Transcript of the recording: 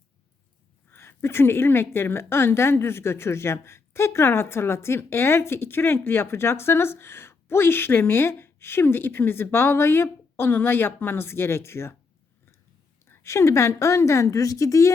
Bütün ilmeklerimi önden düz götüreceğim. Tekrar hatırlatayım. Eğer ki iki renkli yapacaksanız bu işlemi şimdi ipimizi bağlayıp onunla yapmanız gerekiyor. Şimdi ben önden düz gideyim.